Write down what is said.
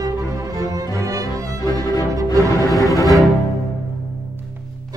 (no speech)